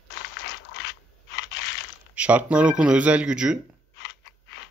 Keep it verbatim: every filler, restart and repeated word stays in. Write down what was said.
Sharknarok'un özel gücü.